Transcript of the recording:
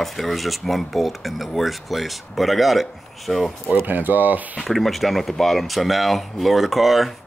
There was just one bolt in the worst place, but I got it. So oil pan's off. I'm pretty much done with the bottom. So now lower the car.